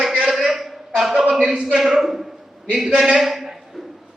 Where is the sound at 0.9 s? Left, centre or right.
Centre.